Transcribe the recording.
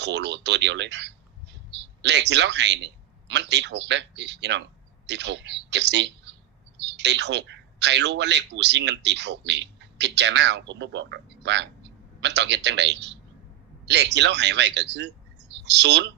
โคโลตัวเดียวเลย เลขที่เราให้นี่ มันติด 6 เด้อพี่น้อง ติด 6 เอฟซี ติด 6 ใครรู้ว่าเลขปู่สีเงินติด 6 นี่ พิจารณาเอา ผมบ่บอกดอกว่ามันต้องเฮ็ดจั่งใด เลขที่เราให้ไว้ก็คือ 0